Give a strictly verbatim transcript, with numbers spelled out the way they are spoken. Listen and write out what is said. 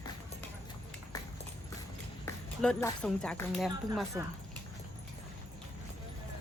รถรับส่งจากโรงแรมเพิ่งมาส่ง